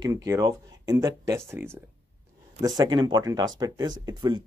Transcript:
Care of in the test series. The second important aspect is it will